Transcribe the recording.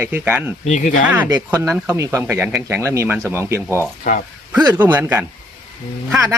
คือกัน มีคือกัน ถ้าเด็กคนนั้นเขามีความขยันขันแข็งและมีมันสมองเพียงพอ ครับ พืชก็เหมือนกัน ธาตุ